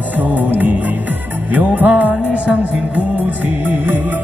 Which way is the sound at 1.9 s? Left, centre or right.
Right.